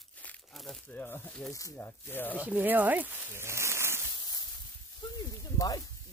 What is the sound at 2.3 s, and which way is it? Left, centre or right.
Speech, right.